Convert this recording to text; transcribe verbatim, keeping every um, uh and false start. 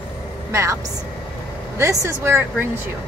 Maps, this is where it brings you.